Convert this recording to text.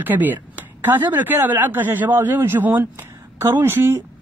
الكبير. كاتب لك هنا بالعنكش يا شباب زي ما تشوفون كرونشي.